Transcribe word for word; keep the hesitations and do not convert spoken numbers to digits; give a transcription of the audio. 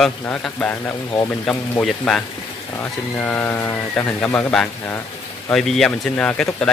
Đó, các bạn đã ủng hộ mình trong mùa dịch các bạn. Đó, xin uh, chân thành cảm ơn các bạn. Đó. Thôi video mình xin uh, kết thúc tại đây.